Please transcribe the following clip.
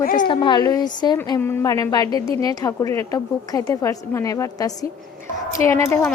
কইতেছিলাম ভালো হয়েছে, এমন মানে বার্থডের দিনে ঠাকুরের একটা ভোগ খাইতে মানে পারতাছি। তো এখানে দেখো।